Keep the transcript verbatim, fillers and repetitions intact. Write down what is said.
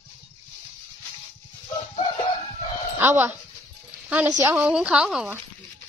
เอาบ่ เอาน่ะสิเอาของเขาเหรอวะ